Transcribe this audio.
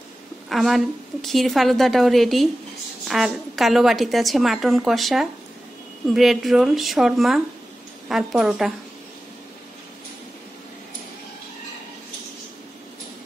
আমার ক্ষীর ফালুদাটাও রেডি। আর কালো বাটিতে আছে মাটন কষা, ব্রেড রোল, শর্মা আর পরোটা।